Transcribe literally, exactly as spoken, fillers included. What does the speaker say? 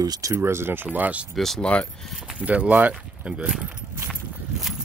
Two residential lots, this lot, that lot, and the